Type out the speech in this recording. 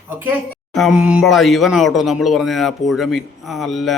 Okay. അമ്പട ഇവനാവട്ടോ നമ്മൾ പറഞ്ഞ ആ പുഴമീൻ. നല്ല.